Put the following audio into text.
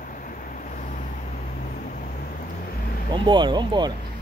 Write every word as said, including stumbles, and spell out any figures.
Vambora, vambora.